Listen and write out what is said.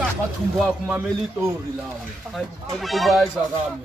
Mathumbu wakho mamela itori lawo. Ubayiza kami.